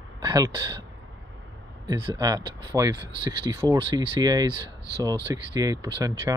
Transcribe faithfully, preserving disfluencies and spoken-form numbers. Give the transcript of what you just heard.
Health is at five sixty-four C C As, so sixty-eight percent charge.